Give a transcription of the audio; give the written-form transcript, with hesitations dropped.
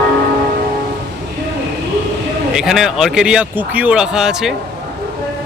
এখানে অর্কেরিয়া কুকিও রাখা আছে।